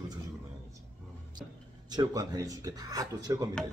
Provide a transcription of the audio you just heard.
조직을 운영이지. 체육관 다닐 수 있게 다 또 체육관 빌려.